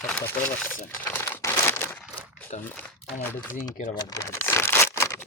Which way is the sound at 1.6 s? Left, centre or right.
Left.